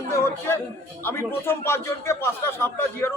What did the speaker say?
হচ্ছে। আমি প্রথম পাঁচজনকে পাঁচটা শাপলা জিয়ারুল।